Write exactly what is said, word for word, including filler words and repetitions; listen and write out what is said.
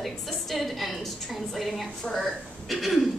Existed and translating it for.